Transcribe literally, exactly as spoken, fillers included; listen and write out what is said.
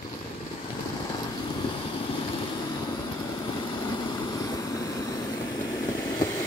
(no speech)